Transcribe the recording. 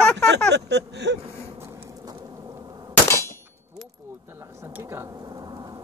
Oh, puta, lakas ng kick ah.